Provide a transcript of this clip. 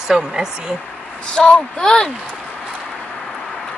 So messy. So good.